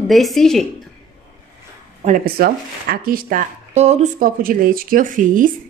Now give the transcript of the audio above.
Desse jeito. Olha, pessoal, aqui está todos os copos de leite que eu fiz.